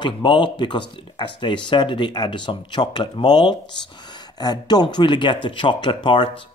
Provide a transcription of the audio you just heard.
Malt, because as they said, they added some chocolate malts. Don't really get the chocolate part.